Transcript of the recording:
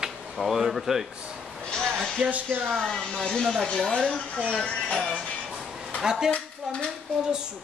All it ever takes. Aqui acho que é a Marina da Glória. Aterro do Flamengo e Pão de Açúcar.